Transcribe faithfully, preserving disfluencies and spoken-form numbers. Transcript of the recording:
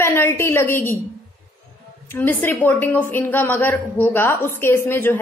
Penalty लगेगी। Miss reporting of income अगर होगा उस केस में जो है।